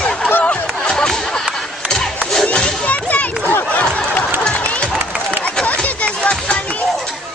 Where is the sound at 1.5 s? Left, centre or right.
Centre.